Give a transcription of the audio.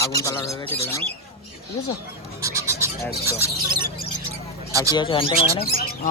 আগুন কালার হয়ে গেছে, দেখে নাও। ঠিক আছে, একদম। আর কি আছে হ্যান্ডটেম এখানে?